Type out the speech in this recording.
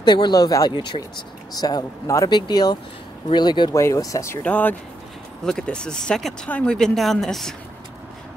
They were low value treats, so not a big deal. Really good way to assess your dog. Look at this. This is the second time we've been down this.